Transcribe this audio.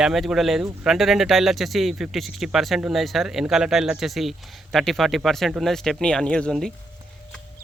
Damage కూడా లేదు. Front రెండు టైర్లు వచ్చేసి 50-60% ఉన్నాయి సార్. వెనకాల టైర్లు వచ్చేసి 30-40% ఉన్నది. స్టెప్ని అన్యూజ్ ఉంది.